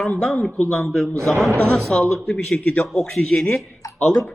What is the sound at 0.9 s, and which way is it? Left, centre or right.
A man's voice, centre.